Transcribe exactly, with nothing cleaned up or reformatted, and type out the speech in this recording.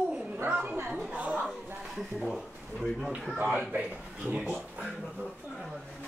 Bai.